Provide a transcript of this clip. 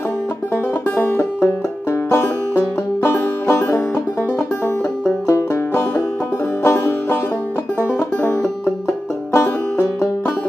(no speech)